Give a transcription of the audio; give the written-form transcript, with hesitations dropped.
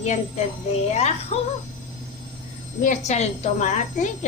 Dientes de ajo. Voy a echar el tomate, que